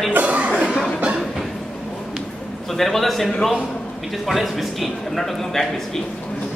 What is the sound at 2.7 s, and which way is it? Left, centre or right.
A man's voice, centre.